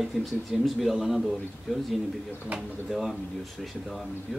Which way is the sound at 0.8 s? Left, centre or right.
Centre.